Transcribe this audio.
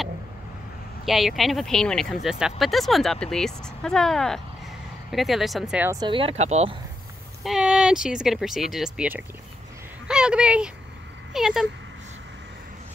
Yeah, you're kind of a pain when it comes to this stuff, but this one's up at least. Huzzah! We got the other Sunsail, so we got a couple. And she's gonna proceed to just be a turkey. Hi, Huckleberry. Hey, handsome.